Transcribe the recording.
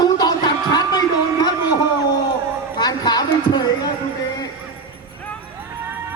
ตูต่อจับชาร์จไม่โดนครับโอ้โห ผ่านขาไปเฉยครับลูกนี้